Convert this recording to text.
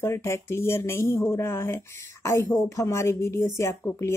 है, क्लियर नहीं हो रहा है। I hope हमारे वीडियो से आपको क्लियर।